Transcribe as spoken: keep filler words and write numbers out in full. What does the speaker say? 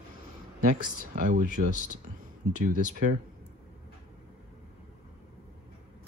Next, I would just do this pair.